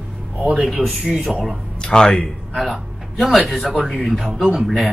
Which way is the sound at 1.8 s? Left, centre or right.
Left.